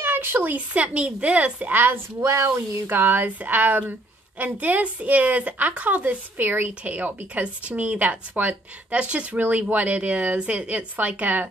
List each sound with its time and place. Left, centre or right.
0.0 s speech: right
0.7 s a woman's voice: right
1.7 s speech: right
2.1 s speech: right
2.9 s a woman's voice: right